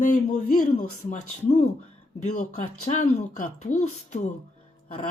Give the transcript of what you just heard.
Неймовірно смачну білокачанну капусту.